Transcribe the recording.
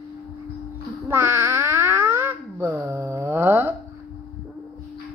Ba. Ba.